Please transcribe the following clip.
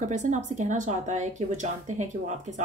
Person आपसे कहना चाहता है कि वो जानते हैं कि वो आपके साथ।